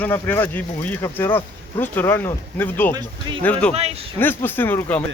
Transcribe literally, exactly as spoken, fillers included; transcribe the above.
Напрягати, їй богу, їхав цей раз, просто реально невдобно. Ми ж приїхали, Невдобно. знаєш що? Не з пустими руками.